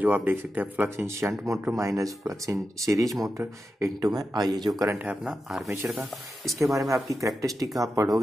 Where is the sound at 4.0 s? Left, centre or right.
Right.